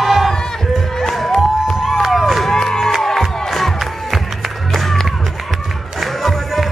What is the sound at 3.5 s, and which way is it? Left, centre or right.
Crowd, centre.